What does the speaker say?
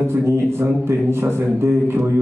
月に暫定2車線で供用。